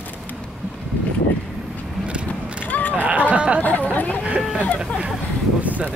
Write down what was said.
落ちたね。